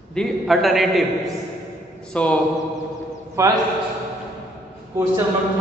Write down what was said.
The alternatives. So first question number.